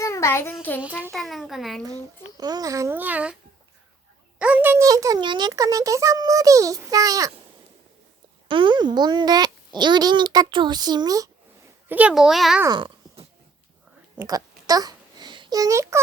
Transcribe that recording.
말든 괜찮다는 건 아니지? 응, 아니야. 선생님, 전 유니콘에게 선물이 있어요. 응, 뭔데? 유리니까 조심히. 그게 뭐야? 이것도 유니콘.